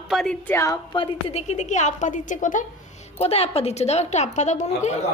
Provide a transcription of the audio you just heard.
আপ্পা দিচ্ছে, আপ্পা দিচ্ছে, দেখি দেখি আপ্পা দিচ্ছে কোথায়, কোথায় আপ্পা দিচ্ছে? দাও একটু আপ্পা দাও বনুকে।